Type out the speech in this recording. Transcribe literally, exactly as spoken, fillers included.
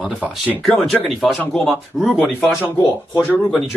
的发型。哥们，这个你发生过吗？如果你发生过，或者如果你觉